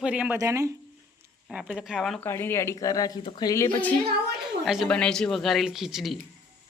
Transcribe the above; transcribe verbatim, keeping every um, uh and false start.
ફરી એમ બધાને. આપણે તો ખાવાનું કાઢી રેડી કરી રાખી, તો ખાઈ લે પછી. આજે બનાવી છે વઘારેલી ખીચડી.